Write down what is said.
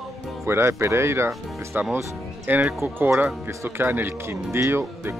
Fuera de Pereira, estamos en el Cocora, que esto queda en el Quindío de